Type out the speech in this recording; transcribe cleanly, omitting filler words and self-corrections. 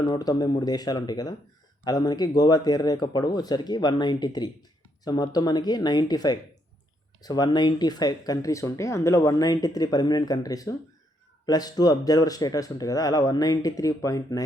193 దేశాలు ఉంటాయి కదా. అలా మనకి గోవా తీరరేఖ పొడవు వచ్చేసరికి 193. సో మొత్తం మనకి 95. సో 195 కంట్రీస్ ఉంటాయి. అందులో 193 permanent countries plus 2 observer status ఉంటాయి కదా. అలా 193.9.